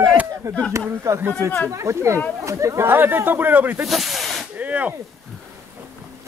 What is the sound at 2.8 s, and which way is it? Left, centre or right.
A man's voice, right.